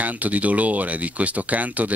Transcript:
Canto di dolore, di questo canto.